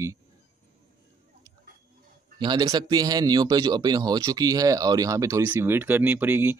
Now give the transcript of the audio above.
यहाँ देख सकते हैं new page open हो चुकी है और यहाँ पे थोड़ी सी वेट करनी पड़ेगी।